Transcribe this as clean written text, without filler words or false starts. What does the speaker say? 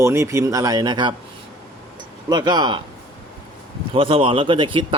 นี่พิมพ์อะไรนะครับ แล้วก็ หัวสมองแล้วก็จะคิดต